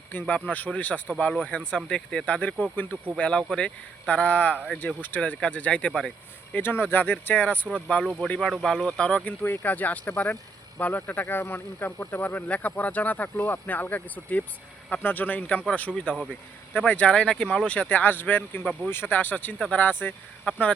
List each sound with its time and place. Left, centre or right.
0.1 s speech: left
3.2 s speech: centre
5.9 s speech: centre
6.5 s speech: left
7.9 s speech: centre
8.4 s speech: centre
9.0 s speech: centre
9.4 s speech: left; by 17.7 s centre
17.7 s speech: left